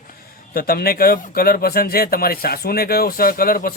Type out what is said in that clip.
તો તમને કયો કલર પસંદ છે, તમારી સાસુને કયો કલર પસંદ?